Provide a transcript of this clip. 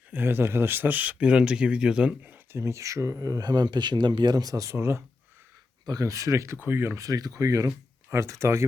Evet arkadaşlar, bir önceki videodan demek ki şu hemen peşinden bir yarım saat sonra bakın sürekli koyuyorum, sürekli koyuyorum. Artık takip